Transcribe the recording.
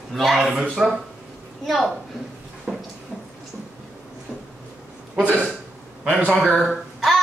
You're not allowed to move stuff? No. What's this? My name is Honker.